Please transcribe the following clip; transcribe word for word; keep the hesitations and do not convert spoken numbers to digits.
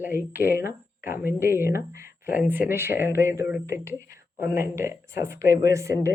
Like ചെയ്യണം, comment ചെയ്യണം, ഫ്രണ്ട്സിന് ഷെയർ ചെയ്ത് കൊടുത്തിട്ട് ഒന്ന് എന്റെ സബ്സ്ക്രൈബേഴ്സിന്റെ.